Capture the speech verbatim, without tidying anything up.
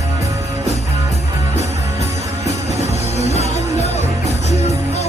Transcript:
And I know you.